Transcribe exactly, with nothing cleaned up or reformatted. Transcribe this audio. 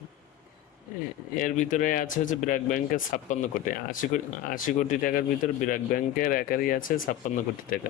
এর ভিতরে আছে হচ্ছে ব্র্যাক ব্যাংকের ছাপ্পান্ন কোটি, আশি কোটি আশি কোটি টাকার ভিতরে ব্র্যাক ব্যাংকের একারই আছে ছাপ্পান্ন কোটি টাকা।